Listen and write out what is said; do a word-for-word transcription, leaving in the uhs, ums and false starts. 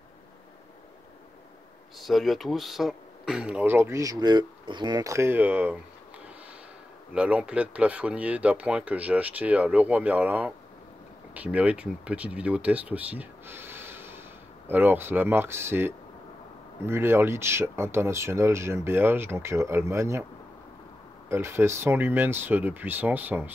Salut à tous. Aujourd'hui je voulais vous montrer euh, la lampe L E D plafonnier d'appoint que j'ai acheté à Leroy Merlin, qui mérite une petite vidéo test aussi. Alors la marque c'est Müller Licht International G M B H, donc euh, Allemagne. Elle fait cent lumens de puissance.